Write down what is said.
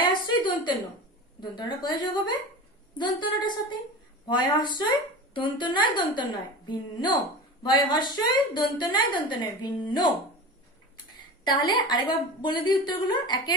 হস্যই দন্তন্য, দন্তনটা কোথায় যোগ হবে? দন্তনটার সাথে। ভয় হস্যই দন্ত নয় দন্ত নয় ভিন্ন, ভয় হস্যই দন্ত নয় দন্ত নয় ভিন্ন। তাহলে আরেকবার বলে দিই উত্তরগুলো। একের।